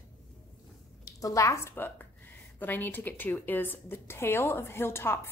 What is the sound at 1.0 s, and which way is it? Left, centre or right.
A woman's voice, left.